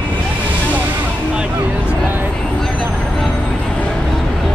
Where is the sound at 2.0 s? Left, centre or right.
Right.